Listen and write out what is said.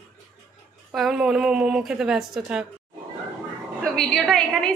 এখন মোমো খেতে ব্যস্ত থাক। তো ভিডিওটা এখানেই।